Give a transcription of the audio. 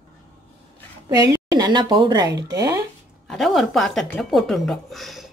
எள்ளு நல்லா பவுடர் ஆகிடுத்து அதை ஒரு பாத்திரத்தில் போட்டுட்டோம்.